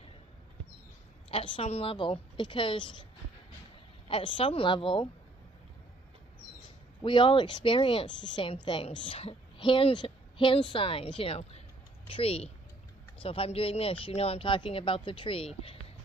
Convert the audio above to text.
At some level, because at some level, we all experience the same things. Hand signs, you know, tree. So if I'm doing this, you know I'm talking about the tree.